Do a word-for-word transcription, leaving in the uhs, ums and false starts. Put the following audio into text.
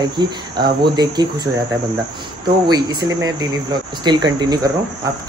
कि वो देख के खुश हो जाता है बंदा। तो वही, इसलिए मैं daily vlog still continue कर रहा हूँ। आप।